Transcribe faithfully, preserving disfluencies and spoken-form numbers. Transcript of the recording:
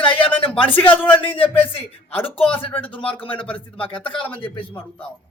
అయ్యా నన్ను మనిషిగా చూడండి అని చెప్పేసి అడుక్కోవాల్సినటువంటి దుర్మార్గమైన పరిస్థితి మాకు ఎంతకాలం అని చెప్పేసి మేము అడుగుతా ఉన్నాం.